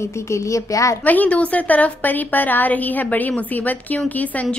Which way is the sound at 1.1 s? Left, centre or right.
Left.